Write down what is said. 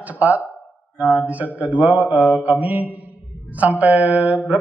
Cepat. Nah, di set kedua kami sampai berapa?